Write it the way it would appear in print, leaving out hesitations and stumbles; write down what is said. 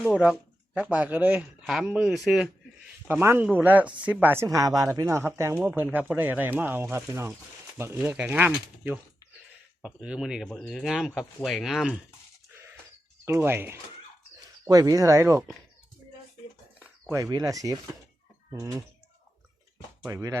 รู้ดอกจักบาทก็เลย ถามมือซื้อ ประมาณลูกละ10 บาท15 บาทอะพี่น้องครับแตงโมเพิ่นครับผู้ใดอะไรมาเอาครับพี่น้องบักเอื้อกับงามอยู่ บักเอื้อมื้อนี้กับบักเอื้องามครับกล้วยงาม กล้วย กล้วยหวีเท่าไหร่ลูก กล้วยหวีละ10กล้วยหวีละ